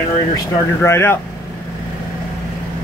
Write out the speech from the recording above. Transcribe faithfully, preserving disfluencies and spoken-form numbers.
Generator started right up.